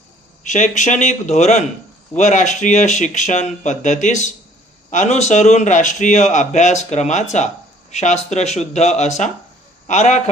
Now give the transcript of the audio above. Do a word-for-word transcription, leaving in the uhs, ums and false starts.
शैक्षणिक धोरण व राष्ट्रीय शिक्षण पद्धतीस अनुसरून राष्ट्रीय अभ्यासक्रमाचा शास्त्रशुद्ध असा आराखडा.